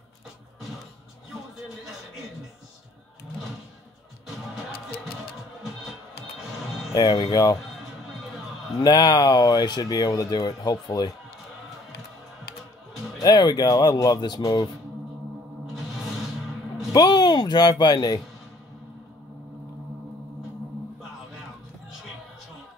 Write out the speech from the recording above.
There we go. Now I should be able to do it, hopefully. There we go. I love this move. Boom! Drive by knee.